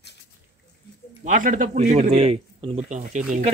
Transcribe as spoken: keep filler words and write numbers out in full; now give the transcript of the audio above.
మాట్లాడేటప్పుడు నీట్గా తీరా. కొంచెం పట్టుకో చేతులు. ఇక్కడ.